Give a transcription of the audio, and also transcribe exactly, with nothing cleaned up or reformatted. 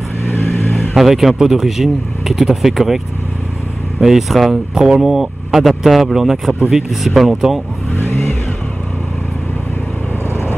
Avec un pot d'origine qui est tout à fait correct. Mais il sera probablement adaptable en Akrapovic d'ici pas longtemps.